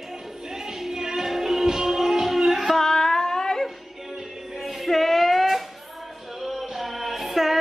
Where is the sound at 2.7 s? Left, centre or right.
Centre.